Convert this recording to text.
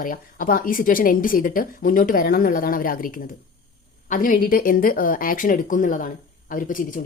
പറയുക. അപ്പോൾ ഈ സിറ്റുവേഷൻ എൻഡ് ചെയ്തിട്ട് മുന്നോട്ട് വരണം എന്നുള്ളതാണ് അവർ ആഗ്രഹിക്കുന്നത്. അതിന് വേണ്ടിയിട്ട് എന്ത് ആക്ഷൻ എടുക്കും എന്നുള്ളതാണ് അവരിപ്പോൾ ചിന്തിച്ചുകൊണ്ടിരിക്കുന്നത്.